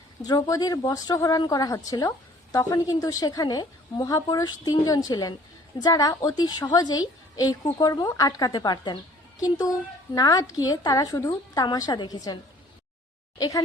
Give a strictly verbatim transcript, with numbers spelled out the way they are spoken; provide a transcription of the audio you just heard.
দ্রৌপদীর বস্ত্রহরণ করা হচ্ছিল, তখন কিন্তু সেখানে মহাপুরুষ তিনজন ছিলেন, যারা অতি সহজেই এই কুকর্ম আটকাতে পারতেন, কিন্তু না আটকিয়ে তারা শুধু তামাশা দেখেছেন। এখানে।